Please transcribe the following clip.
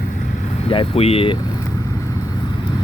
ยายปุย